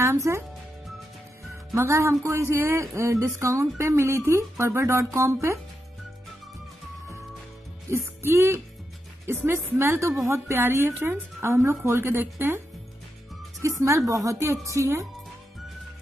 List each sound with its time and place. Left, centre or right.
0.0 s speech: right
1.8 s speech: right
7.9 s music: right
9.4 s speech: right
13.6 s a woman's voice: right